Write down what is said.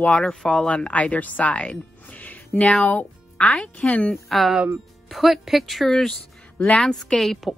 Waterfall on either side. Now, I can put pictures landscape.